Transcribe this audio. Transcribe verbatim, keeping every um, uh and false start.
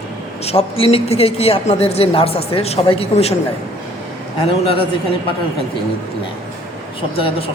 সব ক্লিনিক থেকে কি আপনাদের যে নার্স আছে সবাই কি কমিশন নেয়? হ্যাঁ, ওনারা যেখানে পাঠায় ওখান থেকে নেয়। সব জায়গায় তো সব।